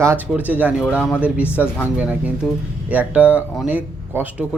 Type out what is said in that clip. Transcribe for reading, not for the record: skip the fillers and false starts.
কাজ করছে জানি, ওরা আমাদের বিশ্বাস ভাঙবে না, কিন্তু একটা অনেক কষ্ট করে।